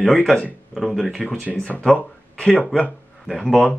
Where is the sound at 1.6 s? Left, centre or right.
Left.